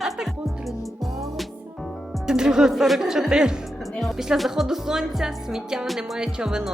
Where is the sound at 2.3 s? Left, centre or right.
Centre.